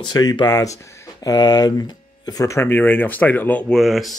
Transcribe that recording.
Too bad for a Premier Inn. I've stayed at a lot worse.